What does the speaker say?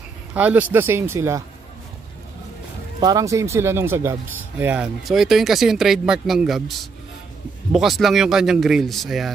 Halos the same sila. Parang same sila nung sa Gabs. Ayan. So ito yung kasi yung trademark ng Gabs. Bukas lang yung kanyang grills. Ayan.